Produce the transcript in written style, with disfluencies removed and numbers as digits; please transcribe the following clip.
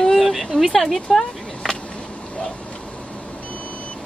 Ça va bien? Oui, ça va bien, toi? Oui, merci. Wow.